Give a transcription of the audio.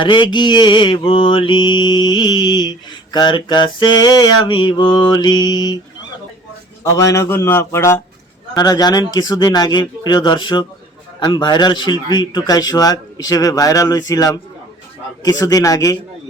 কারে গিয়ে বলি, কার কাছে আমি বলি। অভয়নগর নোয়াপাড়া। আপনারা জানেন কিছুদিন আগে প্রিয় দর্শক, আমি ভাইরাল শিল্পী টুকাই সোহাগ হিসেবে ভাইরাল হয়েছিলাম কিছুদিন আগে।